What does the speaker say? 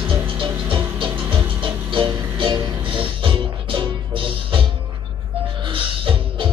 (no speech)